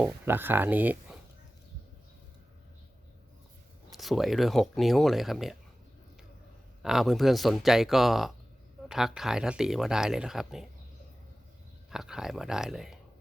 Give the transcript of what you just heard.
ราคานี้ สวยด้วย 6 นิ้วเลยครับเนี่ย เพื่อนๆสนใจก็ ทักทายนติมาได้เลยนะครับนี่ ทักทายมาได้เลย